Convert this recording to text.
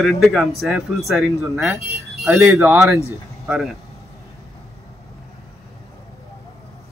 Red காமிச்சேன், full சாரின்னு சொன்னேன். அதுலேயே இது ஆரஞ்சு பாருங்க.